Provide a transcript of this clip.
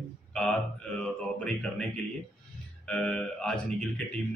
Car robbery करने के लिए। आज निगिल के टीम।